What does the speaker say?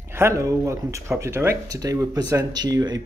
Hello, welcome to Property Direct. Today we present to you a